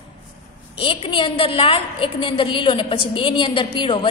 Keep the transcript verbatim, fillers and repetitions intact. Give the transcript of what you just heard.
એકની અંદર લાલ, એકની અંદર લીલો ને પછી બેની અંદર પીળો.